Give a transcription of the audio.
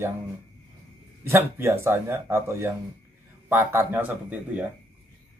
Yang biasanya atau yang pakarnya seperti itu ya.